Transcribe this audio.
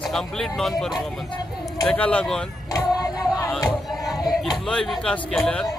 Complete non performance. तेका लागून कितलोय विकास केल्यार.